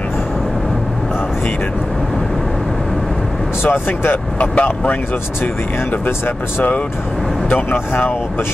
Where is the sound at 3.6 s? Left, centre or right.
Left.